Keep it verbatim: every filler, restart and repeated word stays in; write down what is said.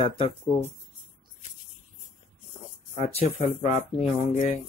जातक को अच्छे फल प्राप्त नहीं होंगे।